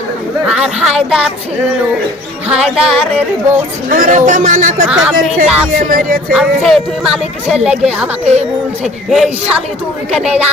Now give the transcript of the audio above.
আর হায়দার ছিল, হায়দারের বউ ছিল। আমি তুই মালিক সে লেগে আমাকে বলছে, এই শালি তুই কেন?